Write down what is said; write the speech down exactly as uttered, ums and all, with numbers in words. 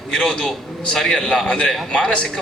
ಇರೋದು ಸರಿಯಲ್ಲ. ಅಂದ್ರೆ ಮಾನಸಿಕ.